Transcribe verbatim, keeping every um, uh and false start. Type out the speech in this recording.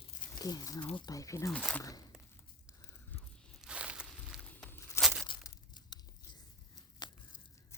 แก่เหงาไปพี่น้อง